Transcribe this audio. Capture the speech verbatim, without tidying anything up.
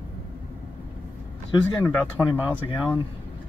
So it's getting about twenty miles a gallon.